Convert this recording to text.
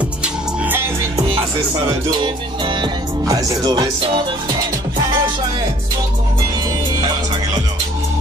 I say Samedo, I say do.